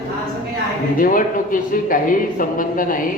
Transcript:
असं काही आहे का? निवडणुकीशी काही संबंध नाही.